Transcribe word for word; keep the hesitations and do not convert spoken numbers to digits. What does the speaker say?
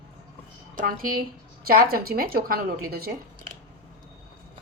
ત્રણથી ચાર ચમચી મેં ચોખાનો લોટ લીધો છે.